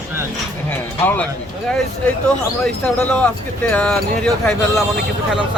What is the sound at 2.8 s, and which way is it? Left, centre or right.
A man's voice, centre.